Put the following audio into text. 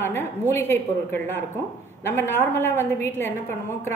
மூலிகை பொருட்கள்லாம் இருக்கும். நம்ம நார்மலாக வந்து வீட்டில் என்ன பண்ணுவோம்,